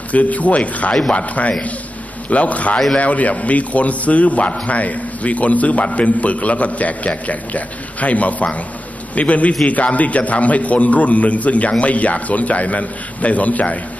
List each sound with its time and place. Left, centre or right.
0.1 s a man's voice: left